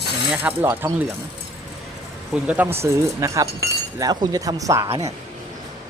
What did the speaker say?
อย่างเงี้ยครับหลอดทองเหลือง คุณก็ต้องซื้อนะครับ แล้วคุณจะทำฝาเนี่ย